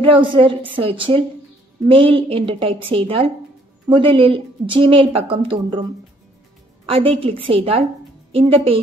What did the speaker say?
Browser சர்ச்சில் mail என்று type செய்தால் முதலில் ஜிமெயில் பக்கம் தோன்றும். அதை கிளிக் செய்தால் இந்த பேஜ்.